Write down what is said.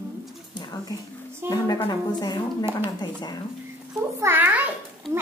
Dạ, ok. Hôm nay con làm cô giáo, hôm nay con làm thầy giáo. Không phải.